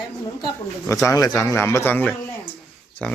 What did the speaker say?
म्हणून कापून बघितलं. चांगलं आहे, चांगलं आहे, आंबा चांगला आहे. चांगला आहे आंबा.